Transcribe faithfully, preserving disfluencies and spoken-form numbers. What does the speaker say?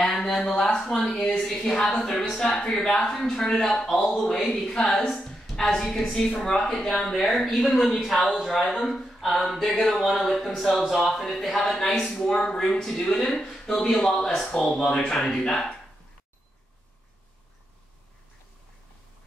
And then the last one is if you have a thermostat for your bathroom, turn it up all the way because, as you can see from Rocket down there, even when you towel dry them, um, they're gonna wanna lick themselves off, and if they have a nice warm room to do it in, they'll be a lot less cold while they're trying to do that.